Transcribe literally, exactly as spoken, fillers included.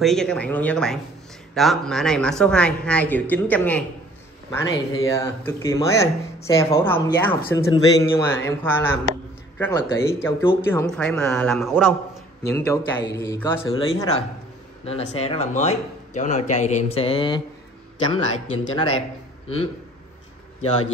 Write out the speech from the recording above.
Phí cho các bạn luôn nha các bạn. Đó, mã này mã số hai, hai triệu chín trăm ngàn. Mã này thì uh, cực kỳ mới rồi. Xe phổ thông giá học sinh sinh viên nhưng mà em Khoa làm rất là kỹ, trau chuốt chứ không phải mà làm mẫu đâu. Những chỗ chày thì có xử lý hết rồi, nên là xe rất là mới. Chỗ nào chày thì em sẽ chấm lại nhìn cho nó đẹp. Ừ. Giờ.